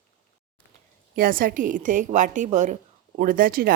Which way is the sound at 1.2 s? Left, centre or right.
Right.